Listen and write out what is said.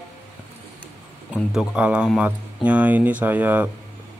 Untuk alamatnya ini saya